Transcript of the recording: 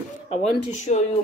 I want to show you.